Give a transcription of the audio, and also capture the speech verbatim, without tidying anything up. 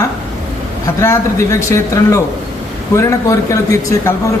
భద్రాద్రి దివ్యక్షేత్రంలో కోరిన కోరికలు తీర్చే కల్పవృక్ష.